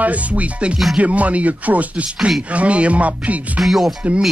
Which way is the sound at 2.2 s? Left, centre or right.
Centre.